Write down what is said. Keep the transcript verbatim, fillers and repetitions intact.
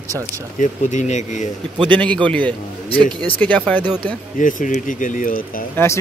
अच्छा अच्छा। ये पुदीने की है। ये पुदीने की गोली है। हाँ, इसके, इसके क्या फ़ायदे होते हैं? ये एसिडिटी के लिए होता है। एसिड।